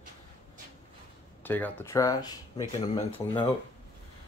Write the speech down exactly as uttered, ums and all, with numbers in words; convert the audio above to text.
Take out the trash, making a mental note.